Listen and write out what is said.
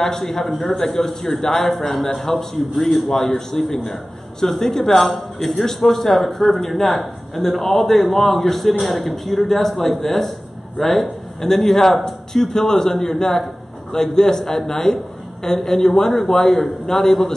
Actually have a nerve that goes to your diaphragm that helps you breathe while you're sleeping there. So think about if you're supposed to have a curve in your neck, and then all day long you're sitting at a computer desk like this, right? And then you have two pillows under your neck like this at night, and you're wondering why you're not able to